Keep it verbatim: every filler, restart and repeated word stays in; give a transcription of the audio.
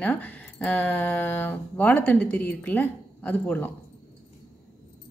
வாழைத்தண்டு திரி இருக்குல்ல, அது போடலாம்.